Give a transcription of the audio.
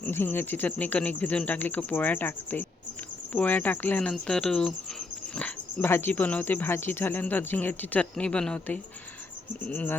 झिंग्याची चटणी कणिक भिजवून टाकली का पोळ्या टाकते. पोळ्या टाकल्यानंतर भाजी बनवते. भाजी झाल्यानंतर झिंग्याची चटणी बनवते.